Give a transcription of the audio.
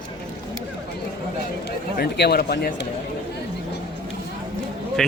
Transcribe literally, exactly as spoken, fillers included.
Front camera పనిచేస్తలేదా?